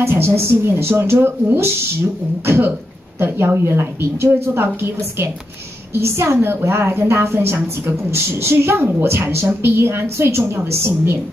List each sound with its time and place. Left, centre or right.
0.0 s a woman's voice: right